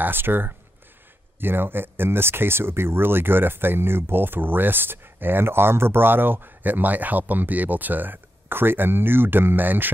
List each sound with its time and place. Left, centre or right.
0.0 s speech: right